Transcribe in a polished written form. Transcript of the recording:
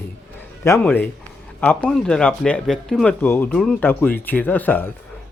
त्यामुळे आपण जर आपले व्यक्तिमत्व उधळून टाकू इच्छित असाल.